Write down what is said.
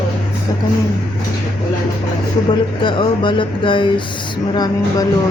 Kakanin. So balot ka, oh, balot guys. Maraming balot.